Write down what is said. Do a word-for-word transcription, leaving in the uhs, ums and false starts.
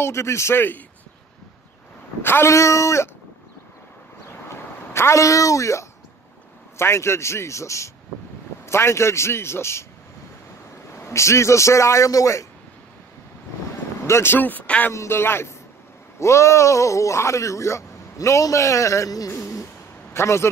To be saved. Hallelujah. Hallelujah. Thank you, Jesus. Thank you, Jesus. Jesus said, I am the way, the truth, and the life. Whoa, hallelujah. No man cometh to